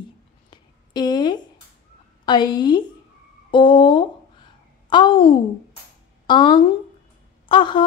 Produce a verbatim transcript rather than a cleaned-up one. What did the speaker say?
ए, ऐ, ओ, औ, अङ, अह।